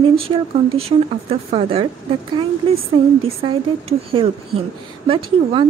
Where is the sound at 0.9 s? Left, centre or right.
Right.